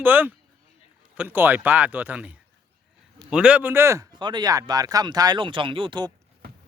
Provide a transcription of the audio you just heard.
เบิ่ง เพิ่นก้อยปลาตัวทางนี้ เบิ่งเด้อ เบิ่งเด้อ ขออนุญาตบาดคำถ่ายลงช่องยูทูบ